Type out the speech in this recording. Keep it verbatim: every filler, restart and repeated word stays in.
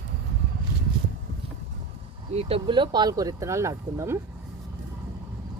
ఈ టబ్బులో పాలకూర విత్తనాలు నాటుకుందాము.